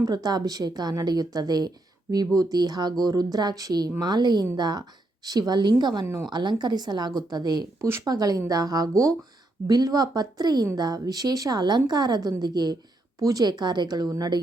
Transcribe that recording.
ಪಂಚಾಮೃತಾಭಿಷೇಕ ನಡೆಯುತ್ತದೆ. ವಿಭೂತಿ ಹಾಗೂ ರುದ್ರಾಕ್ಷಿ ಮಾಲೆಯಿಂದ ಶಿವಲಿಂಗವನ್ನು ಅಲಂಕರಿಸಲಾಗುತ್ತದೆ. ಪುಷ್ಪಗಳಿಂದ ಹಾಗೂ ಬಿಲ್ವಪತ್ರೆಯಿಂದ ವಿಶೇಷ ಅಲಂಕಾರದೊಂದಿಗೆ ಪೂಜೆ ಕಾರ್ಯಗಳು ನಡೆಯುತ್ತವೆ.